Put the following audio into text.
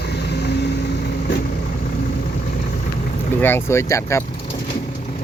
ลูกรางสวยจัดครับ